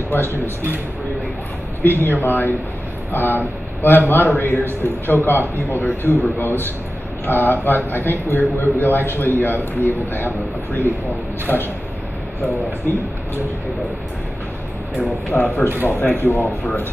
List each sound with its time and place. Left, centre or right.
0.1 s speech: left
1.8 s speech: left
11.5 s speech: left
15.3 s a man's voice: centre
15.9 s speech: left